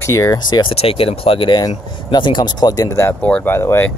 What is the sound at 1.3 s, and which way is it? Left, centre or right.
Speech, left.